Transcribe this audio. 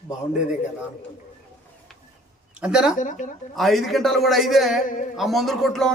బాగుండేదే కదా అనుకుంటారు. అంతేనా? ఆ 5 క్వింటాలు కూడా ఐదే ఆ మందుల కొట్లో.